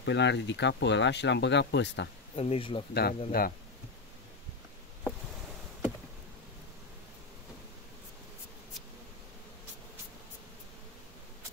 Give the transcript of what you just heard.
Păi l-am ridicat pe ăla și l-am băgat pe ăsta. În mijloc. Da, da.